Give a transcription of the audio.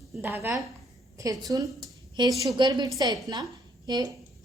धागा खेचून हे शुगर बीट्स आहेत ना, हे.